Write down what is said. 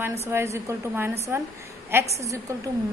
Minus y is equal to minus 1, x is equal to.